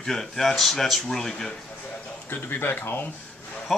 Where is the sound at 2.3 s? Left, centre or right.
Left.